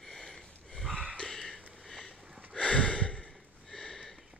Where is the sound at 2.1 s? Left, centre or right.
Right.